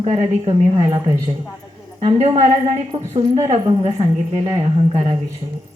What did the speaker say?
अहंकार आधी कमी व्हायला पाहिजे. नामदेव महाराजांनी खूप सुंदर अभंग सांगितलेला आहे अहंकाराविषयी.